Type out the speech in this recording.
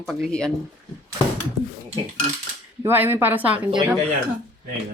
Paglihian. Hiwain mo yung para sa akin dyan. Oh. Ka yan. Neng.